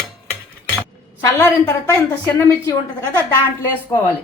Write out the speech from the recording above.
చల్లారిన తర్వాత ఇంత చిన్న మిర్చి ఉంటుంది కదా, దాంట్లో వేసుకోవాలి.